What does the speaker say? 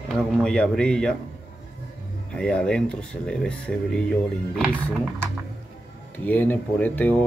Mira cómo ella brilla. Ahí adentro se le ve ese brillo lindísimo. Tiene por este